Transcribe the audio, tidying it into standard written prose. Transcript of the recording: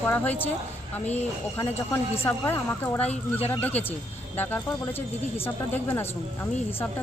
করা হয়েছে। আমি ওখানে যখন হিসাব হয়, আমাকে ওরাই নিজেরা ডেকেছে। ডাকার পর বলেছে, দিদি, হিসাবটা দেখবেন, আসুন। আমি হিসাবটা।